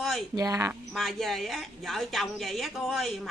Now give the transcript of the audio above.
Ơi. Dạ. Mà về á, vợ chồng vậy á cô ơi.